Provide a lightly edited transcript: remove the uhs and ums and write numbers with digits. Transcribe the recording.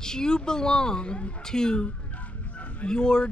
You belong to your